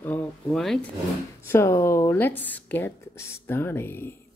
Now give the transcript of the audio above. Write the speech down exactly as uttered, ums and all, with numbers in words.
All right, so let's get started.